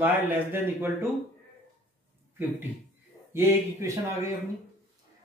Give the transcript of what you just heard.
Y less than equal to 50। ये एक equation आ गई अपनी।